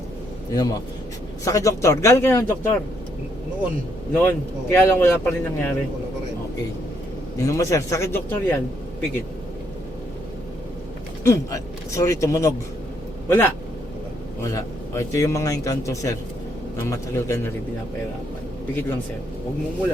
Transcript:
Tingnan mo. Sakit doktor. Galing ka ng doktor. Noon. Noon. Oo. Kaya lang wala pa rin nangyari. Wala pa rin. Okay. Tingnan mo, sir. Sakit doktor yan. Pikit. Ay, sorry, tumunog. Wala. Wala. O, ito yung mga engkanto, sir, na matagal ka na rin pinapahirapan. Pikit lang, sir. Huwag mo mula.